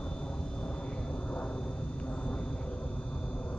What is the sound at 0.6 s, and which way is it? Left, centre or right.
Vehicle, left.